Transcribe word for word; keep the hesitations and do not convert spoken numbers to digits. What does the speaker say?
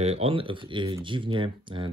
On dziwnie.